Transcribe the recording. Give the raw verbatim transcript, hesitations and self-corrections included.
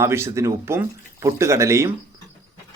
ആവശ്യത്തിന് ഉപ്പും പൊട്ടുകടലയും.